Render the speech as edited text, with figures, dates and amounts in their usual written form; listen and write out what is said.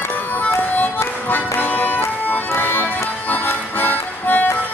(no speech)